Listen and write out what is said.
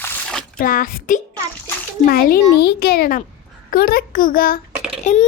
Plastic മലിനീകരണം കുറക്കുക.